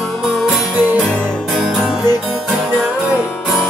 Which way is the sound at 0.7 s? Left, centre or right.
Right.